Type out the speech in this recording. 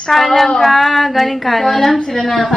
Kalang ka. Galing kalang. Alam sila na.